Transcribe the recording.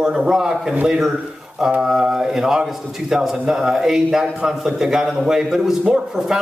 In Iraq, and later in August of 2008, that conflict that got in the way. But it was more profound.